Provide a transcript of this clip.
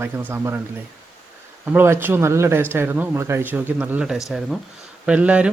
തിളയ്ക്കുന്ന സാമ്പാർ കണ്ടില്ലേ, നമ്മൾ വച്ചു, നല്ല ടേസ്റ്റായിരുന്നു. നമ്മൾ കഴിച്ചു നോക്കി, നല്ല ടേസ്റ്റായിരുന്നു. അപ്പോൾ എല്ലാവരും.